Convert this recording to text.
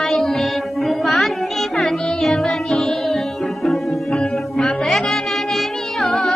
අයියේ උපන්නේ තනියමනේ. අසරණ දෙවියෝ.